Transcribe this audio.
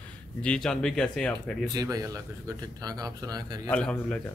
जी चांद भाई, कैसे हैं आप? खैरियत? जी भाई, अल्लाह का शुक्र, ठीक ठाक। आप सुनाएं, खैरियत? अल्हम्दुलिल्लाह।